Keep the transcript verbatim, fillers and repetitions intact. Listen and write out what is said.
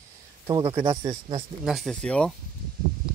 ともかくナスです、ナス、ナスですよ。